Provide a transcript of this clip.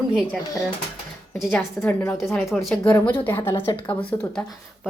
घ्यायच्या, तर म्हणजे जास्त थंड नव्हते झाले, थोडेसे गरमच होते, हाताला चटका बसत होता. पण.